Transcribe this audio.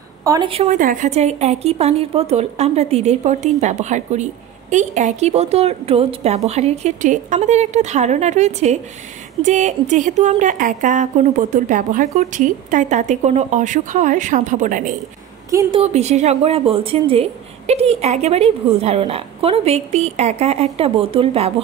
অনেক সময় দেখা যায় একই পানির বোতল আমরা দিনের পর দিন ব্যবহার করি। এই একই বোতল রোজ ব্যবহারের ক্ষেত্রে আমাদের একটা ধারণা রয়েছে যে যেহেতু আমরা একা কোনো বোতল ব্যবহার করছি তাই তাতে কোনো অসুখ হওয়ার সম্ভাবনা নেই। কিন্তু বিশেষজ্ঞরা বলছেন যে এটি একেবারেই ভুল ধারণা। কোনো ব্যক্তি একা একটা বোতল ব্যবহার